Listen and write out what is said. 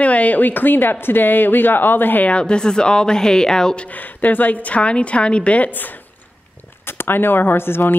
Anyway, we cleaned up today. We got all the hay out. This is all the hay out. There's like tiny, tiny bits. I know our horses won't